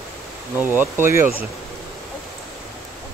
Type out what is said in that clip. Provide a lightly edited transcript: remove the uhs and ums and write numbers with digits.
Ну вот, плывешь же.